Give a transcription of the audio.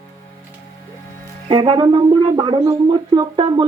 11 নম্বর আর 12 নম্বর শ্লোকটা।